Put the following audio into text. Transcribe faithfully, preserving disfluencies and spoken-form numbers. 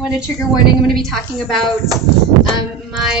Want a trigger warning, I'm going to be talking about um, my